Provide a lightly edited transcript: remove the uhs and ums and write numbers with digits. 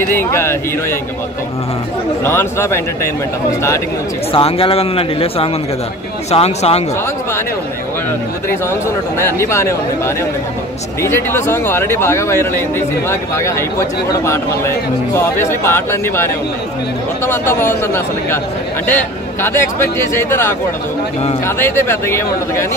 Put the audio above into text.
ఇది ఇంకా హీరో ఇంకా మొత్తం non stop entertainment అసలు స్టార్టింగ్ నుంచి. సాంగ్ ఎలాగ ఉందండి? ఢిల్లీ సాంగ్ ఉంది కదా, సాంగ్స్ బాగానే ఉన్నాయి. ఒక 2-3 సాంగ్స్ ఉన్నట్టున్నాయి, అన్ని బాగానే ఉన్నాయి, బాగానే ఉన్నాయి మొత్తం. డీజే టిల్లు సాంగ్ ఆల్రెడీ బాగా వైరల్ అయింది, సినిమాకి బాగా హైప్ వచ్చింది కూడా పాట వల్లే. సో ఆబ్వియస్లీ పాటలు అన్ని బాగానే ఉన్నాయి, మొత్తం అంతా బాగుందన్న. అసలు ఇంకా అంటే కథ ఎక్స్పెక్ట్ చేసి అయితే రాకూడదు, కథ అయితే పెద్దగా ఏమి ఉండదు కానీ.